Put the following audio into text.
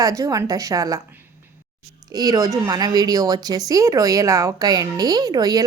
రాజు వంటశాల. ఈరోజు మన వీడియో వచ్చేసి రొయ్యల ఆవకాయ అండి. రొయ్యల.